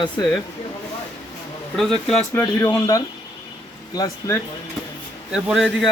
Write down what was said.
আছে, এটা হচ্ছে clutch plate, hero হোন্ডার clutch plate. এরপরে এদিকে।